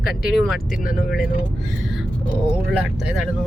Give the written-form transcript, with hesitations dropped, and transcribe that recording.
Continue ಮಾಡ್ತೀನಿ ನಾನು. ಇವಳೇನೋ ಉರುಳಾಡ್ತಾ ಇದ್ದಾಳೆ.